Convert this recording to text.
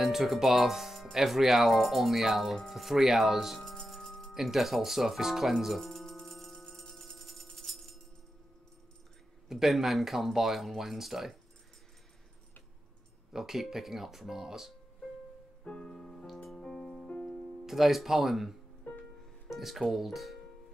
Then took a bath every hour on the hour for 3 hours in Dettol Surface Cleanser. The bin men come by on Wednesday. They'll keep picking up from ours. Today's poem is called